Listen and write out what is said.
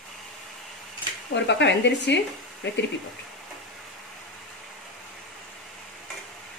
ஒரு பக்கம் வெந்துருச்சு, திருப்பி போட்டு.